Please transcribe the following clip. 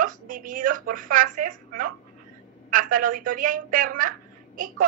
Divididos por fases, ¿no? Hasta la auditoría interna y